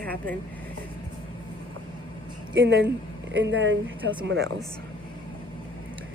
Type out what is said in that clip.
Happened, and then tell someone else.